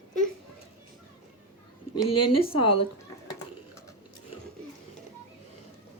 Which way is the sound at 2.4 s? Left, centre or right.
Centre.